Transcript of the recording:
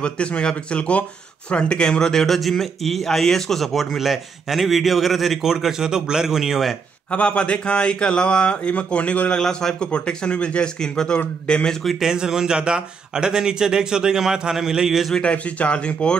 32 megapixel को front camera देडो जिनमें EIS को सपोर्ट मिला है, यानी वीडियो वगैरह थे रिकॉर्ड कर सकते तो ब्लर को नहीं हुआ है। अब आप देखा एक अलावा इनमें corny gorilla glass 5 को प्रोटेक्शन भी मिल जाए स्क्रीन पर, तो डैमेज कोई टेंशन को ज़्यादा। अड़े नीचे देख सकते हो कि हमारे थाने मिले USB type C charging port।